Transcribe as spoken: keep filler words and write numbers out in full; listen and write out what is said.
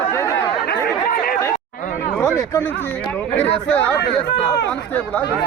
స్వామి, ఎక్కడి నుంచి మీరు? SI, DSP, constable?